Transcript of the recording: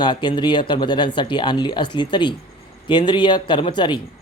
केंद्रीय कर्मचाऱ्यांसाठी आणली असली तरी केंद्रीय कर्मचारी.